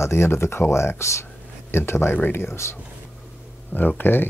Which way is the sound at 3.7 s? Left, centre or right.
Left.